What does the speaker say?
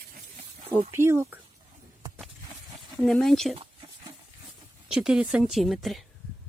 Опілок не менше 4 сантиметри.